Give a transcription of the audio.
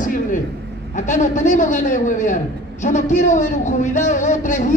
Decirle, acá no tenemos ganas de huevear. Yo no quiero ver un jubilado 2 o 3 días.